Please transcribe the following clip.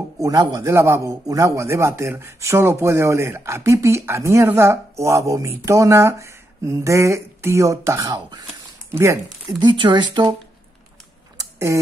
Un agua de lavabo, un agua de váter, solo puede oler a pipi, a mierda o a vomitona de tío Tajao. Bien, dicho esto,